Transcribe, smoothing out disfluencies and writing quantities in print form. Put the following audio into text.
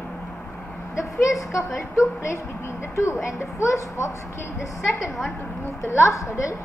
The fierce scuffle took place between the two, and the first fox killed the second one to remove the last hurdle.